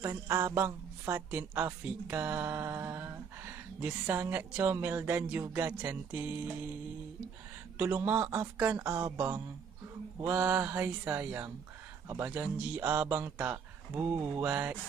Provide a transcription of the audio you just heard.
Abang Fatin Afika. Dia sangat comel dan juga cantik. Tolong maafkan abang, wahai sayang. Abang janji abang tak buat.